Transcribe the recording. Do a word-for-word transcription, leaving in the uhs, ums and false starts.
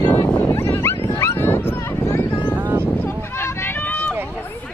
Um, yeah, just.